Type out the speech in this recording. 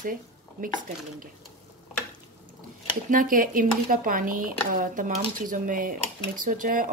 से मिक्स कर लेंगे इतना कि इमली का पानी तमाम चीज़ों में मिक्स हो जाए।